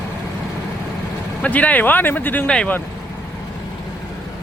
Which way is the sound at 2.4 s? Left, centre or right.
Centre.